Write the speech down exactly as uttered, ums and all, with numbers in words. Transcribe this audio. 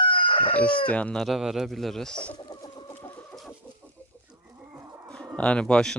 İsteyenlere verebiliriz. Yani başın.